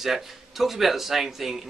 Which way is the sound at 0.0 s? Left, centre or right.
Centre.